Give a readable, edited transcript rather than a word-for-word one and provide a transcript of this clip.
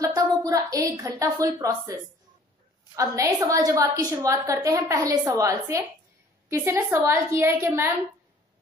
था वो पूरा 1 घंटा फुल प्रोसेस। अब नए सवाल जवाब की शुरुआत करते हैं। पहले सवाल से किसी ने सवाल किया है कि मैम।